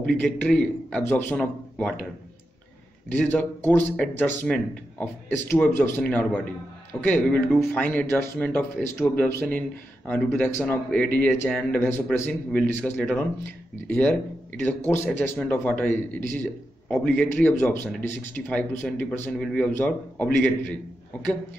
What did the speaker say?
Obligatory absorption of water. This is a coarse adjustment of H2 absorption in our body. Okay, we will do fine adjustment of H2 absorption in due to the action of ADH and vasopressin. We will discuss later on. Here it is a coarse adjustment of water. This is obligatory absorption. It is 65 to 70% will be absorbed obligatory. Okay.